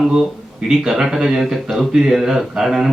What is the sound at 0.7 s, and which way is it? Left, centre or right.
Speech, centre.